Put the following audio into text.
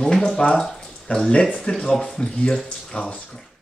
Wunderbar der letzte Tropfen hier rauskommt.